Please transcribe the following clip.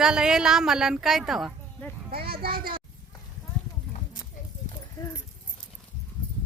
त्याला यायला आम्हाला आणि काय तवा.